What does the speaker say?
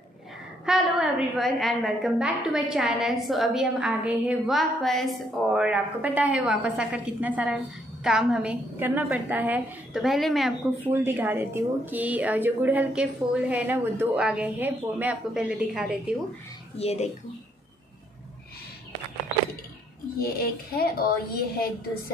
Hello everyone and welcome back to my channel. So अभी हम आ गए हैं वापस और आपको पता है वापस आकर कितना सारा काम हमें करना पड़ता है। तो पहले मैं आपको फूल दिखा देती हूँ कि जो गुड़हल के फूल है ना वो दो आ गए हैं, वो मैं आपको पहले दिखा देती हूँ। ये देखो, ये एक है और ये है दूसरा।